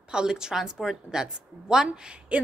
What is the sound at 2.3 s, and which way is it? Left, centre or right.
Speech, right.